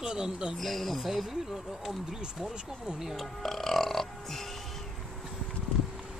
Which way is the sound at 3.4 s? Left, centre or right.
Centre.